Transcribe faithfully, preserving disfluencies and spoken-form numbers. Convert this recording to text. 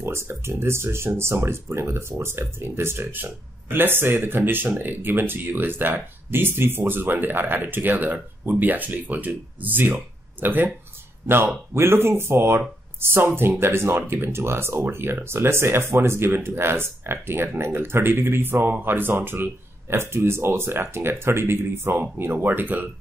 Force F two in this direction, somebody's pulling with the force F three in this direction. Let's say the condition given to you is that these three forces, when they are added together, would be actually equal to zero. Okay. Now we're looking for something that is not given to us over here. So let's say F one is given to us acting at an angle thirty degree from horizontal. F two is also acting at thirty degree from, you know, vertical.